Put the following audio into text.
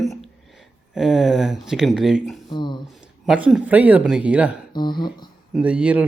Chicken gravy. Mutton fry எதாவது பண்ணியிருக்கீங்களா? இந்த ஈரல்.